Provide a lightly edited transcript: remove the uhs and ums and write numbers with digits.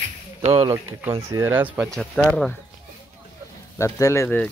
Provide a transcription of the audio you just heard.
Todo lo que consideras para chatarra. La tele de